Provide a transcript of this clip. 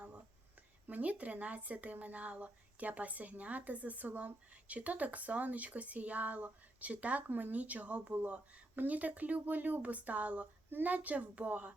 Мені 13 минало, я пас ягнята за селом, чи то так сонечко сіяло, чи так мені чого було. Мені так любо-любо стало, неначе в Бога.